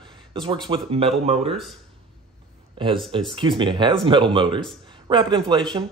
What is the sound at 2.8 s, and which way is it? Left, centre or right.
Speech, centre.